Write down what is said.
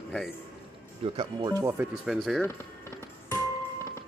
Hey, do a couple more 1250 spins here.